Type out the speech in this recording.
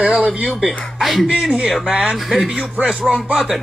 Hell have you been? I've been here, man. Maybe you press wrong button.